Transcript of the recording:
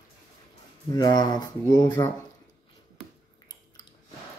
La sugosa.